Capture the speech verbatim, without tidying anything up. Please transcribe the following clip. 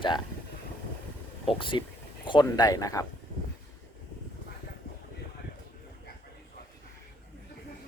จะ หกสิบคนได้นะครับ